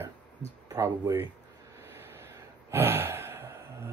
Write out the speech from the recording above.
Probably.